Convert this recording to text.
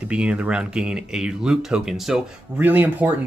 The beginning of the round, gain a loot token. So really important.